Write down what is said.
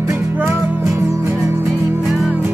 Big road.